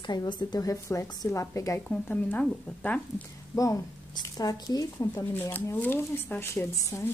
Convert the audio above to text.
Aí você tem o reflexo de ir lá pegar e contaminar a luva, tá? Bom, está aqui, contaminei a minha luva, está cheia de sangue.